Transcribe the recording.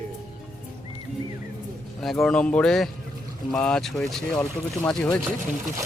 11 নম্বরে মাছ হয়েছে, অল্প কিছু মাছই হয়েছে কিন্তু।